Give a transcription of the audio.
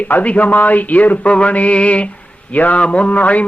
அதிகமாய் ஏற்பவனே. யா முன்இம்.